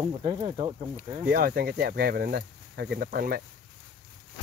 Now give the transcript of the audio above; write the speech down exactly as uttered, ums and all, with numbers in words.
Thì ở trên cái chẹp ghê vào đến đây, hay cái tập ăn mẹ.